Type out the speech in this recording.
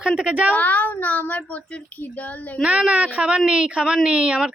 ওখান থেকে যাও। দাও না, আমার প্রচুর খিদা লেগেছে। না না, খাবার নেই, খাবার নেই আমার।